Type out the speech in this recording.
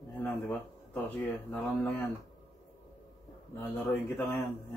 Ayan lang, di ba? Ito, sige, laruan lang yan. Lalaroin kita ngayon.